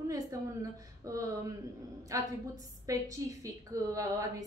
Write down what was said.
Nu este un atribut specific.